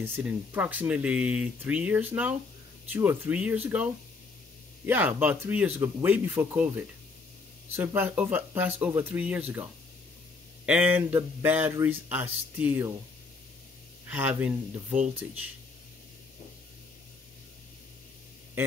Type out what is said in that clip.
Sitting approximately 3 years now, 2 or 3 years ago. Yeah, about 3 years ago, way before COVID. So it passed over 3 years ago. And the batteries are still having the voltage.